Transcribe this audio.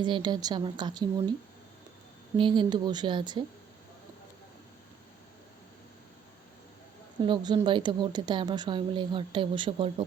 যে এটা হচ্ছে আমার কাকিমণি, উনি কিন্তু বসে আছে। লোকজন বাড়িতে ভর্তি, তাই আমরা সবাই মিলে এই ঘরটায় বসে গল্প।